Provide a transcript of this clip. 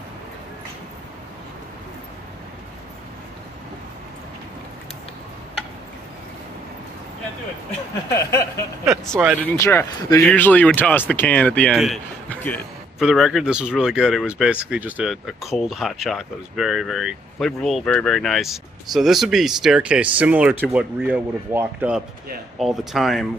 Can't do it. That's why I didn't try. Usually you would toss the can at the end. Good, good. For the record, this was really good. It was basically just a cold hot chocolate. It was very, very flavorful, very, very nice. So this would be staircase similar to what Rio would have walked up all the time.